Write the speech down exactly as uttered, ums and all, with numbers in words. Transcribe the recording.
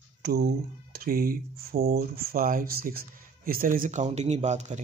two three four five six, इस तरह से काउंटिंग की बात करें।